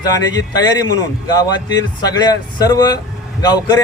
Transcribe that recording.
जाण्याची तयारी म्हणून गावातील सगळ्या सर्व गावकरी.